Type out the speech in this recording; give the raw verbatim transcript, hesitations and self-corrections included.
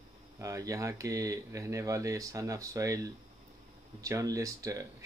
यहाँ के रहने वाले son of soil journalist.